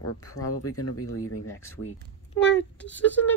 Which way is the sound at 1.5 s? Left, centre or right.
Centre.